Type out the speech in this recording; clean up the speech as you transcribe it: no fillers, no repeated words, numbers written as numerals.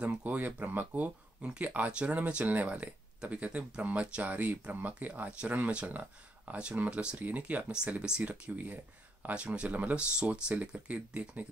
को या ब्रह्मा को उनके आचरण में चलने वाले, तभी कहते हैं ब्रह्मचारी, ब्रह्मा के आचरण में चलना। आचरण मतलब सिर्फ ये नहीं कि आपने सेलिबेसी रखी हुई है, आचरण में चलना मतलब सोच से लेकर के देखने के।